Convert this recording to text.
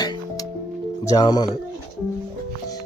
ജാമാണ്.